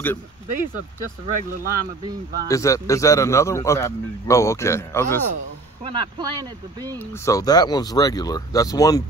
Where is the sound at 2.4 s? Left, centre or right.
Centre.